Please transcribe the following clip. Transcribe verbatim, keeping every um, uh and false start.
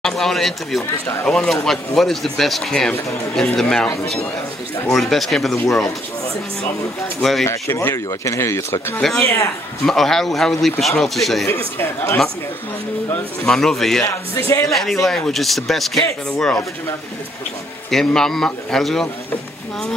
I want to interview him. I want to know, like, what is the best camp in the mountains, or the best camp in the world? Well, I can hear you. I can hear you, Yitzchak. Yeah. Ma- oh, how how would Lipa Schmelzer say it? Ma- Manuvi, yeah. In any language, it's the best camp in the world. In Mama, how does it go? Mama.